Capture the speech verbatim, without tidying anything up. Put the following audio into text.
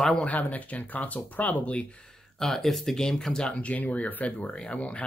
I won't have a next-gen console probably uh, if the game comes out in January or February. I won't have